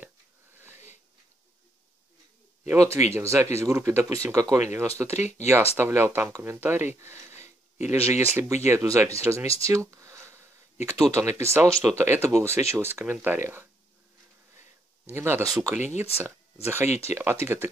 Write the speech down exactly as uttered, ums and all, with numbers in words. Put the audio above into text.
И вот видим запись в группе, допустим, какой-нибудь девяносто три, я оставлял там комментарий, или же если бы я эту запись разместил, и кто-то написал что-то, это бы высвечивалось в комментариях. Не надо, сука, лениться, заходите в ответы.